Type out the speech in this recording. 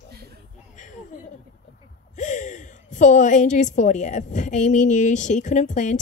For Andrew's 40th, Amy knew she couldn't plan.